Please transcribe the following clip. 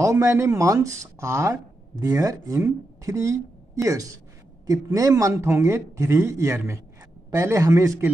How many months are there in 3 years? कितने month होंगे 3 year में? पहले हमें इसके